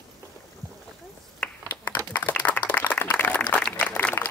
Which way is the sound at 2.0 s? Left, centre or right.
Left.